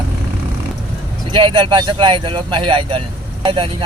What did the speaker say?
Sige, idol, pasok lang, idol. Huwag mahiya, idol. Idol, ingat.